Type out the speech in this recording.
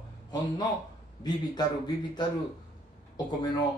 ほんの微々たる微々たるお米の。